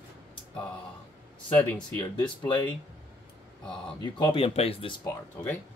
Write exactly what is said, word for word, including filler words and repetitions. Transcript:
uh, settings here, display. Uh, you copy and paste this part, okay?